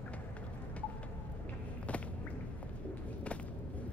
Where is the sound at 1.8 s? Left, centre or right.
Left.